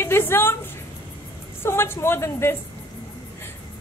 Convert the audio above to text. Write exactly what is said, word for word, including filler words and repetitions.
Deserve so much more than this.